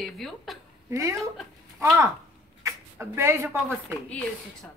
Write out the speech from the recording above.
Viu? Viu? Ó, beijo pra vocês. Isso, tchau.